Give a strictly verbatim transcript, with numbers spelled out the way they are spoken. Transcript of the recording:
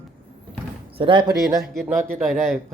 จะได้พอดีนะยึดน็อตยึดอะไรได้